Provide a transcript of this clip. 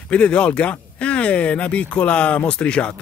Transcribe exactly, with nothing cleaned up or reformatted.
Vedete Olga? È una piccola mostriciatta.